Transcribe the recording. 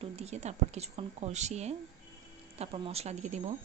দিয়ে তারপর কিছুক্ষণ কষিয়ে তারপর মশলা দিয়ে দিব।